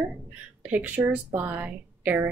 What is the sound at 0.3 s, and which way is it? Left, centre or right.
A woman's voice, centre.